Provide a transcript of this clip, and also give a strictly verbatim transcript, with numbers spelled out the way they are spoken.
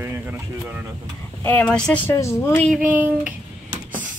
You ain't got no shoes on or nothing. And my sister's leaving.